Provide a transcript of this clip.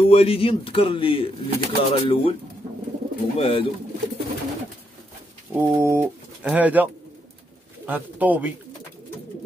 والدين الذكر اللي déclara الأول هما هادو، وهذا هاد الطوبي.